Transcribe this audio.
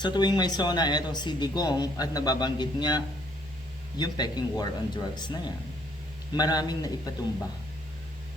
Sa tuwing may SONA etong si Digong at nababanggit niya yung peking war on drugs na yan, maraming naipatumba.